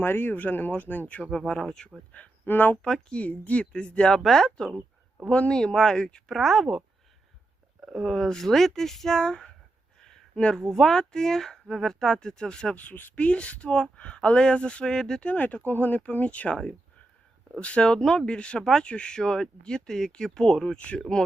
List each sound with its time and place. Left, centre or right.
0.0 s speech: left; by 1.9 s centre
2.4 s speech: left
2.8 s speech: centre
4.1 s speech: centre
6.3 s speech: centre
7.9 s speech: centre
10.0 s a sound: centre
10.6 s speech: centre
15.3 s speech: left
17.6 s speech: centre